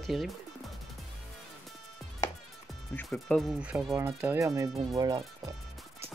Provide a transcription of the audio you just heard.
Terrible. Je peux pas vous faire voir l'intérieur, mais bon voilà quoi.